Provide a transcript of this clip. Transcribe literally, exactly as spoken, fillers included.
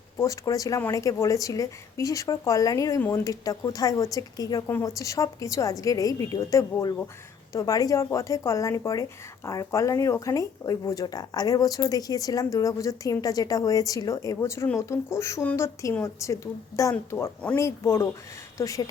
Post করেছিলাম, অনেকে বলেছিলে, বিশেষ করে কল্যাণীর ওই মন্দিরটা কোথায় হচ্ছে, কীরকম হচ্ছে, সব কিছু আজকের এই ভিডিওতে বলবো। তো বাড়ি যাওয়ার পথে কল্যাণী পড়ে, আর কল্যাণীর ওখানেই ওই পুজোটা। আগের বছরও দেখিয়েছিলাম দুর্গাপুজোর থিমটা যেটা হয়েছিল, এবছরও নতুন খুব সুন্দর থিম হচ্ছে, দুর্দান্ত, অনেক বড়। তো সেটা।